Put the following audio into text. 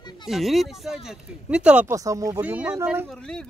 Ih, ini talapas samua bagaimana lai?